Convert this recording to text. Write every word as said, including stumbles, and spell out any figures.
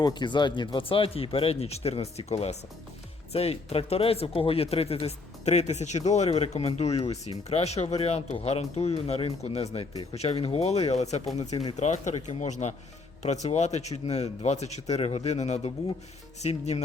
Широкі задні двадцять і передні чотирнадцять колеса. Цей тракторець, у кого є три тисячі доларів, рекомендую усім. Кращого варіанту, гарантую, на ринку не знайти. Хоча він голий, але це повноцінний трактор, який можна працювати чуть не двадцять чотири години на добу, сім днів.